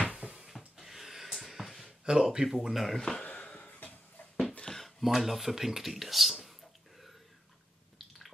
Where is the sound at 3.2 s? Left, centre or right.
Left.